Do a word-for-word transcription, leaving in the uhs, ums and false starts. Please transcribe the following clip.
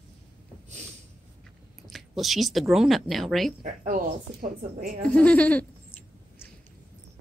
Well, she's the grown-up now, right? Oh, well, supposedly. Uh-huh.